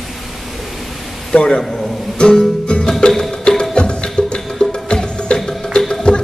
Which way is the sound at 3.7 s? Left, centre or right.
Left.